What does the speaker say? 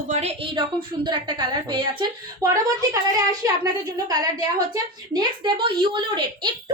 ওভারে এইরকম সুন্দর একটা কালার পেয়ে যাচ্ছেন। পরবর্তী কালারে আসি, আপনাদের জন্য কালার দেওয়া হচ্ছে। নেক্সট দেবো ইয়েলো রেড, একটু।